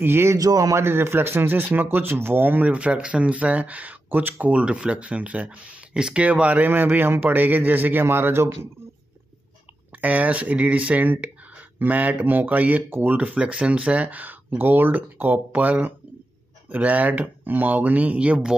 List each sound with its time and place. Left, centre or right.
0.0 s speech: right
0.4 s speech: right
0.7 s speech: right
6.7 s speech: right
9.9 s speech: right